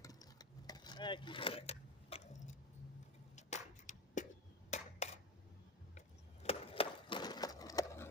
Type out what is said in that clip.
E chi c'è?